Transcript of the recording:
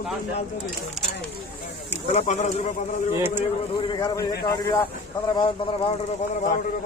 चला 15 रुपये, 15 रुपये, 15, 1 रुपये, 2 रुपये, 11 रुपये, 51 रुपया, 15 52, 15 52 रुपये, 15 52 रुपये.